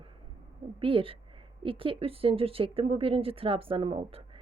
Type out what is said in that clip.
1, 2, 3 zincir çektim. Bu birinci trabzanım oldu.